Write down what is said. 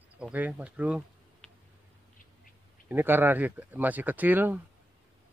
Oke Mas Bro, ini karena masih kecil.